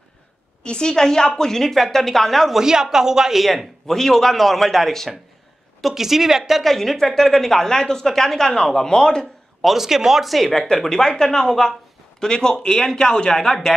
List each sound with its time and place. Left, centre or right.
0.7 s speech: centre
2.5 s speech: centre
5.8 s speech: centre
9.2 s speech: centre